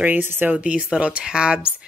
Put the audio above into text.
So these little tabs.